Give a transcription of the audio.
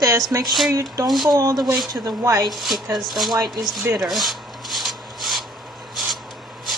This, make sure you don't go all the way to the white because the white is bitter.